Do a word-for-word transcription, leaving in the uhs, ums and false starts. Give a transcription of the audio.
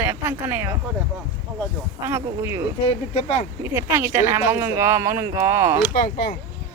빵 꺼내요. 빵 꺼내, 빵. 빵 가져. 빵하고 우유. 밑에 밑에 빵. 밑에 빵 있잖아. 먹는 여기 빵 있어. 거, 먹는 거. 여기 빵, 빵.